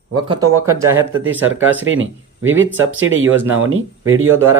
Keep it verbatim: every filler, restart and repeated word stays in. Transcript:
વખતો વખત જાહેર થતી સરકારશ્રીની વિવિધ સબસિડી યોજનાઓની વિડીયો દ્વારા.